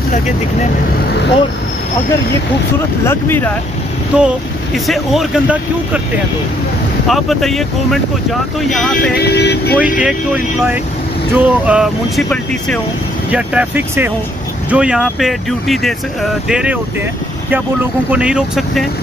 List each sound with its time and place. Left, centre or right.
3.1 s speech: centre
4.1 s speech: centre
7.1 s speech: centre
9.1 s vehicle: left
9.8 s speech: centre
18.1 s speech: centre